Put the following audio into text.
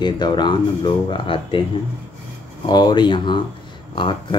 के दौरान लोग आते हैं और यहाँ आकर।